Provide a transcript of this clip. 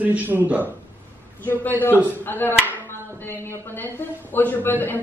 Встречный удар. Yo puedo agarrar la mano de mi oponente o yo puedo.